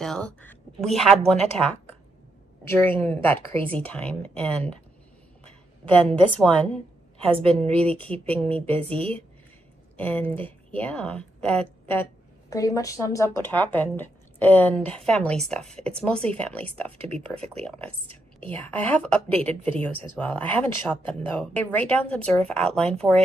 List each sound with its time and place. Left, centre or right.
0.0 s a woman's voice: centre
2.6 s a woman's voice: centre
5.9 s a woman's voice: centre
7.2 s a woman's voice: right
7.7 s a woman's voice: centre